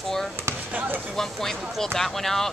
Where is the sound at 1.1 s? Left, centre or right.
Centre.